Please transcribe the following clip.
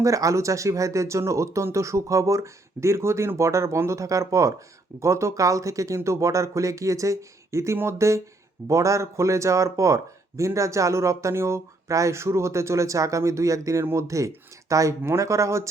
আলু চাষি ভাইদের জন্য অত্যন্ত সুখবর। দীর্ঘদিন বর্ডার বন্ধ থাকার পর গতকাল থেকে কিন্তু বর্ডার খুলে গিয়েছে। ইতিমধ্যে বর্ডার খুলে যাওয়ার পর ভিন রাজ্যে আলু রপ্তানিও প্রায় শুরু হতে চলেছে আগামী 2-1 দিনের মধ্যে। তাই মনে করা হচ্ছে।